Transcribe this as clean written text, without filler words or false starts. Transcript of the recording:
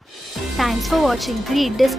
Thanks for watching. Read, discuss.